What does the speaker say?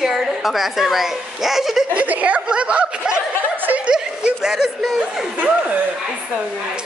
Okay, I said it right. Yeah, she did the hair flip. Okay. She did. You better snake. Good. It's so good.